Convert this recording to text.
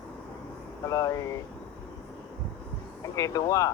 ก็เลยสังเกตดูว่า